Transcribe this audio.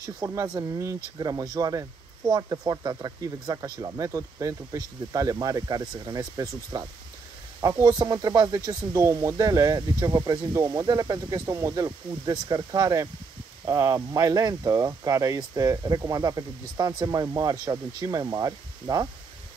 Și formează mici grămăjoare foarte, foarte atractiv, exact ca și la Method, pentru peștii de talie mare care se hrănesc pe substrat. Acum o să mă întrebați de ce sunt două modele, de ce vă prezint două modele, pentru că este un model cu descărcare mai lentă, care este recomandat pentru distanțe mai mari și adâncimi mai mari, da?